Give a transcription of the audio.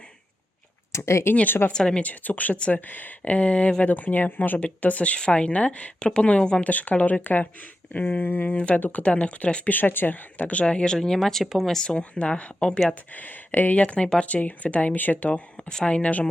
I nie trzeba wcale mieć cukrzycy. Według mnie może być dosyć fajne. Proponują Wam też kalorykę według danych, które wpiszecie. Także jeżeli nie macie pomysłu na obiad, jak najbardziej wydaje mi się to fajne, że